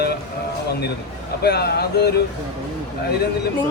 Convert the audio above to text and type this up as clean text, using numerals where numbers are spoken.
വന്നിരുന്നു. അപ്പൊ അതൊരു അതിലെന്തെങ്കിലും.